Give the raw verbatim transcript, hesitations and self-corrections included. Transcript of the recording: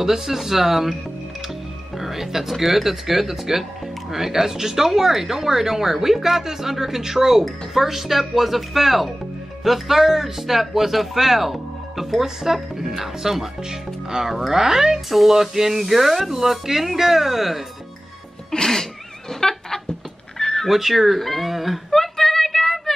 This is, um, all right, that's good, that's good, that's good. All right, guys, just don't worry, don't worry, don't worry. We've got this under control. First step was a fail. The third step was a fail. The fourth step, not so much. All right, looking good, looking good. What's your, uh... What the heck happened?